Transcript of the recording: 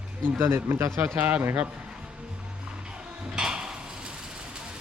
อินเทอร์เน็ตมันจะช้าๆหน่อยครับ